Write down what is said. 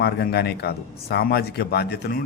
మార్గంగానే కాదు, సామాజిక బాధ్యతను.